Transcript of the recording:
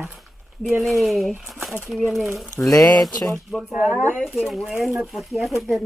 Viene, aquí viene leche. Bolsa de leche. Qué bueno, pues ya se.